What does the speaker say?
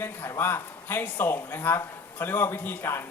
งื่อนไขว่าให้ส่งนะครับเขาเรียกว่าวิธีการ